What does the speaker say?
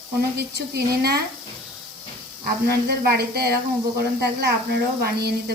কোনো কিচ্ছু কিনি না। আপনাদের বাড়িতে এরকম উপকরণ থাকলে আপনারাও বানিয়ে নিতে।